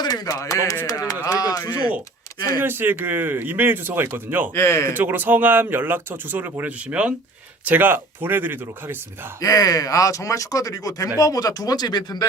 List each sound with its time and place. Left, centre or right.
0.0 s speech: left
0.9 s a sound: left
2.6 s speech: right
4.5 s speech: left
4.9 s speech: right
9.4 s speech: left